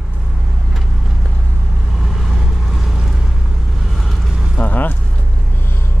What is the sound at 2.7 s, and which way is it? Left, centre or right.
Vehicle, centre.